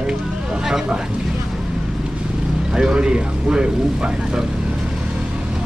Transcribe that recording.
300，还有两位500的。